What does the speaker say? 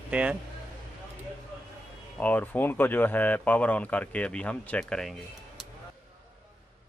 हैं और फ़ोन को जो है पावर ऑन करके अभी हम चेक करेंगे।